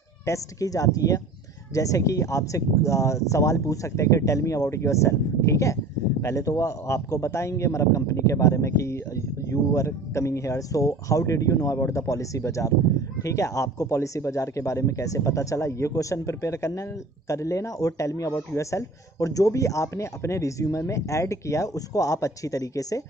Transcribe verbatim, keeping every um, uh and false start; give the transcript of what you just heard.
Test की जाती है। जैसे कि आपसे आ, सवाल पूछ सकते हैं कि tell me about yourself, ठीक है। पहले तो वह आपको बताएंगे मतलब कंपनी के बारे में कि you are coming here, so how did you know about the Policybazaar, ठीक है, आपको पॉलिसी बाज़ार के बारे में कैसे पता चला, ये क्वेश्चन प्रिपेयर करना कर लेना। और tell me about yourself, और जो भी आपने अपने रिज्यूमे में ऐड किया है उसको आप अच्छी तरीके से।